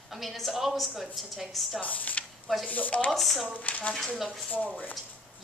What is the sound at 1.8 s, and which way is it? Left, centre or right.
Speech, left.